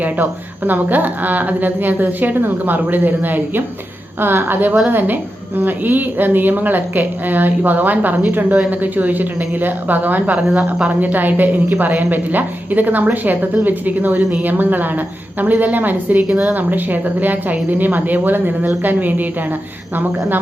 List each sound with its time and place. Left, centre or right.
0.0 s a woman's voice: right